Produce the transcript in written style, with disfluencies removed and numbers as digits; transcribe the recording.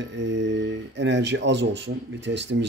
Enerji az olsun. Bir testimiz.